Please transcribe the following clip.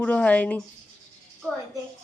পুরো হয়নি। কই দেখ।